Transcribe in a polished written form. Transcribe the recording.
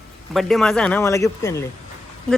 Birthday माझा आहे ना, मला गिफ्ट आणले.